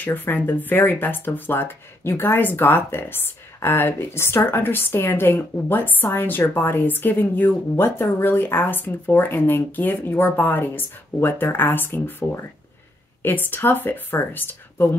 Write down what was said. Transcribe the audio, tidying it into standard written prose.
Your friend the very best of luck. You guys got this. Start understanding what signs your body is giving you, what they're really asking for, and then give your bodies what they're asking for. It's tough at first, but